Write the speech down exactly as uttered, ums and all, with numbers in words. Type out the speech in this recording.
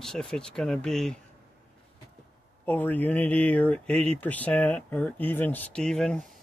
If it's gonna be over unity or eighty percent or even Steven.